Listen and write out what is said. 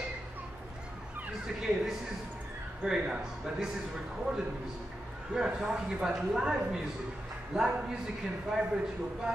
Mr. K, this is very nice, but this is recorded music. We are talking about live music. Live music can vibrate your body.